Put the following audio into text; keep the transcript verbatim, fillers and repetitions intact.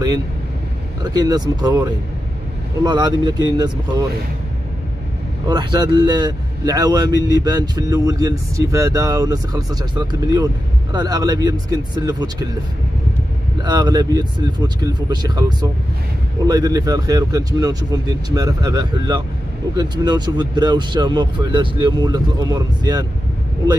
راه كاين ناس مقهورين والله العظيم الا كاينين ناس مقهورين. وراه حتى هاد العوامل اللي بانت في الأول ديال الاستفادة والناس خلصت عشرة المليون، راه الأغلبية مسكين تسلف وتكلف، الأغلبية تسلف وتكلفوا باش يخلصوا. والله يدير لي فيها الخير، وكنتمناو نشوفوا مدينة تماره في أبا حله، وكنتمناو نشوفوا الدراوش هما وقفوا على رجليهم ولات الأمور مزيان. والله.